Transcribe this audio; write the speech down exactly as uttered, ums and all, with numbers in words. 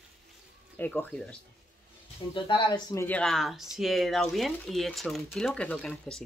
He cogido esto. En total, a ver si me llega, si he dado bien y he hecho un kilo, que es lo que necesito.